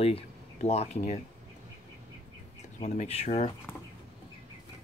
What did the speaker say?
Blocking it. Just want to make sure.